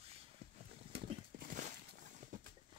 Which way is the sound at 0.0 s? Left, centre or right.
Right.